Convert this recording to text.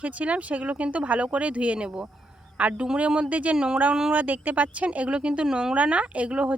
রেখেছিলাম সেগুলো কিন্তু ভালো করে ধুয়ে নেব। আর ডুমুরের মধ্যে যে নোংরা নোংরা দেখতে পাচ্ছেন, এগুলো কিন্তু নোংরা না, এগুলো।